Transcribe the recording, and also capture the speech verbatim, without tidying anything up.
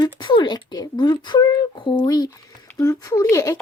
물풀 액괴, 물풀 거의 물풀이.